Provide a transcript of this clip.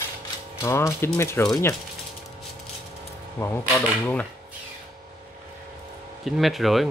Đó, 9,5 mét nha. Ngọn to đùng luôn nè. 9,5 mét.